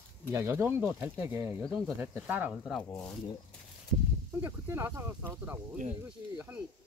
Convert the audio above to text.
이제 요 정도 될 때게, 요 정도 될 때 따라 그러더라고. 근데 그때는 아삭아삭 하더라고. 근데 이것이 한